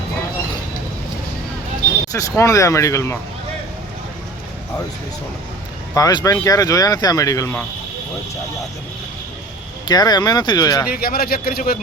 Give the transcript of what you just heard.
કોણ છે આ મેડિકલમાં? ભાવેશભાઈને ક્યારે જોયા નથી આ મેડિકલમાં? ક્યારે અમે નથી જોયા. CCTV camera check કરી શકો.